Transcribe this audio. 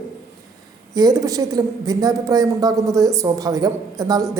ഏത് വിഷയത്തിലും ഭിന്നാഭിപ്രായമുണ്ടാകുന്നത് സ്വാഭാവികം. എന്നാൽ.